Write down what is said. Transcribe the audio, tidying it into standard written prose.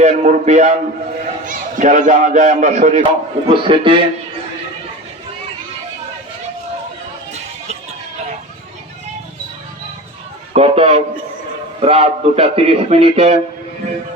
মুরব্বিয়ান যারা জানা যায় আমরা শরীর উপস্থিতি। গত রাত 2টা 30 মিনিটে।